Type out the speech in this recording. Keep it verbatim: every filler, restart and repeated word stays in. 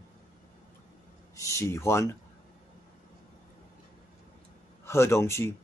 喜欢喝东西。